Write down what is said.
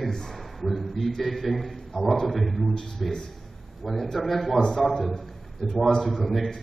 Will be taking a lot of a huge space. When internet was started, it was to connect.